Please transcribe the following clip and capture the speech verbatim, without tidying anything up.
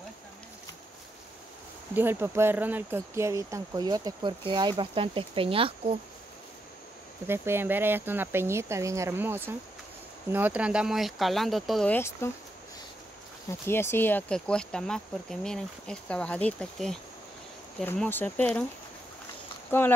Dijo el papá de Ronald que aquí habitan coyotes porque hay bastantes peñascos. Ustedes pueden ver, allá está una peñita bien hermosa. Nosotros andamos escalando todo esto. Aquí así que cuesta más porque miren esta bajadita que, que hermosa, pero como la